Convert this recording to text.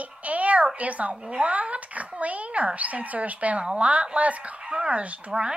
The air is a lot cleaner since there's been a lot less cars driving.